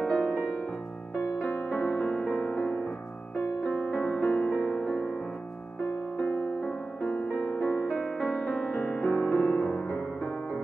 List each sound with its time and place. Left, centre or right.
0.0 s music: centre
1.7 s music: left
2.2 s music: centre
4.0 s music: left
4.6 s music: centre
6.2 s music: left
8.9 s music: left